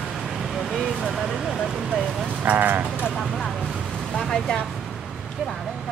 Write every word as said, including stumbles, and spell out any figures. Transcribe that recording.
Rồi khi người ta đứng người ta xin tiền á. À. Cái bà Tâm là ba hai trăm. Cái bà đó.